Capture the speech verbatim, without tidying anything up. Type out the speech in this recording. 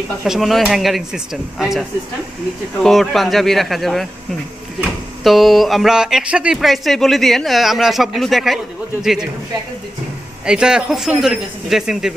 পাশে মনে হয় হ্যাঙ্গারিং সিস্টেম। আচ্ছা, সিস্টেম, নিচে কোট পাঞ্জাবি রাখা যাবে। হুম, তো আমরা একসাথেই প্রাইসটাই বলে দিয়েন, আমরা সবগুলো দেখাই। জি জি, এটা খুব সুন্দর ড্রেসিং টেবিল।